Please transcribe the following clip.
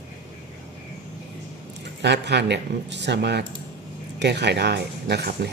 รหัสผ่านเนี่ยสามารถ แก้ไขได้นะครับเนี่ย